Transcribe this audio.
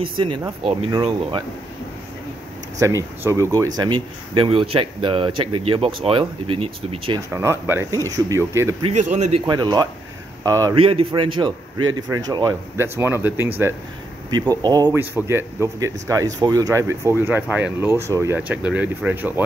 Syn enough or mineral or what? Semi. So we'll go with semi. Then we'll check the gearbox oil if it needs to be changed or not. But I think it should be okay. The previous owner did quite a lot. Rear differential oil. That's one of the things that people always forget. Don't forget this car is four-wheel drive with four-wheel drive high and low. So yeah, check the rear differential oil.